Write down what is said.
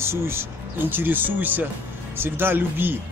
Интересуйся, всегда люби.